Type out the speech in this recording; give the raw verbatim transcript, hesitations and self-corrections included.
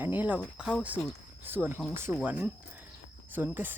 อันนี้เราเข้าสู่ส่วนของสวน สวนเกษ